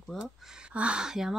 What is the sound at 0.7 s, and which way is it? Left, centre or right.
Speech, centre.